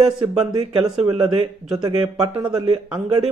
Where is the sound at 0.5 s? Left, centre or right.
Right.